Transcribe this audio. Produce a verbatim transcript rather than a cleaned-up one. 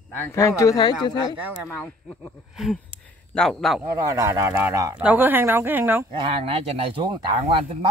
Hang chưa thấy, chưa thấy. Kéo nghe không? Đâu, đâu? Đó, đó, đó, đó, đó, đó. Đâu có hang đâu, cái hang đâu? Cái hang nãy trên này xuống cạn quá anh tính.